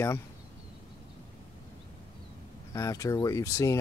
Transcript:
After what you've seen